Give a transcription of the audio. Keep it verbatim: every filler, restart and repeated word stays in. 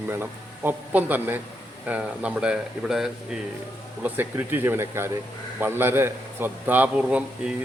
വേണം. ഒപ്പം തന്നെ ആ, നമ്മുടെ ഇവിടെ ഈ ഉള്ള സെക്യൂരിറ്റി ജീവനക്കാർ വളരെ ശ്രദ്ധാപൂർവം ഈ.